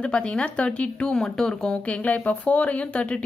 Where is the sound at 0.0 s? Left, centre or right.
Centre.